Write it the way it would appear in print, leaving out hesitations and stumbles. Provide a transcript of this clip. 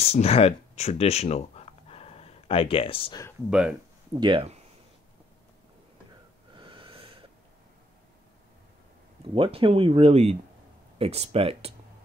It's not traditional, I guess. But yeah. What can we really expect?